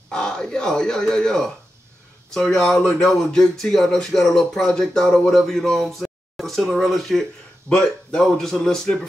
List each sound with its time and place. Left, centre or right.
0.1 s speech: centre